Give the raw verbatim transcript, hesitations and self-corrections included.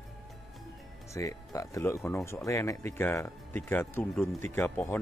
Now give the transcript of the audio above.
Sik tak delok kono, soalnya enek tiga, tiga tundun, tiga pohon.